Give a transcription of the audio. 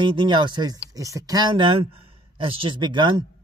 Anything else. It's the countdown has just begun.